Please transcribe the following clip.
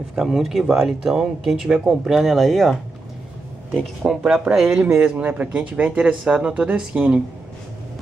Vai ficar muito que vale. Então, quem tiver comprando ela aí, ó, tem que comprar pra ele mesmo, né? Pra quem tiver interessado na Todeschini.